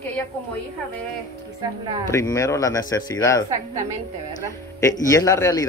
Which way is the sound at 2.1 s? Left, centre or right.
Centre.